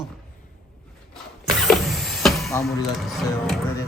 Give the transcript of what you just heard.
마무리가 됐어요. 오래된.